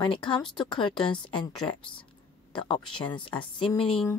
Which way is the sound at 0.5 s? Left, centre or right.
Centre.